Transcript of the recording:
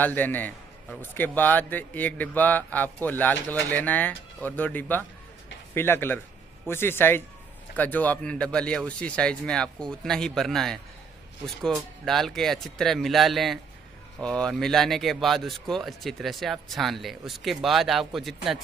डाल देने हैं। और उसके बाद एक डिब्बा आपको लाल कलर लेना है और 2 डिब्बा पीला कलर। उसी साइज का जो आपने डब्बा लिया उसी साइज में आपको उतना ही भरना है। उसको डाल के अच्छी तरह मिला लें और मिलाने के बाद उसको अच्छी तरह से आप छान लें। उसके बाद आपको जितना